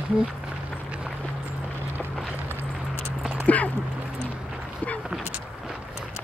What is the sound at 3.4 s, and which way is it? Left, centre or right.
Speech, left.